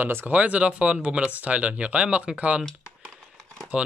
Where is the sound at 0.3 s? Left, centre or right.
Right.